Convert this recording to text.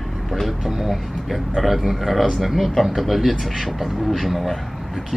И поэтому разные, ну там, когда ветер, что подгруженного.